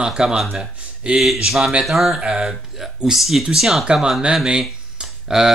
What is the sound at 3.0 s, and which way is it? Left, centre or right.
Speech, centre.